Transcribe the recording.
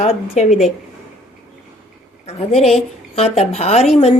ಸಾಧ್ಯವಿದೆ. ಆದರೆ ಆತ ಭಾರಿ.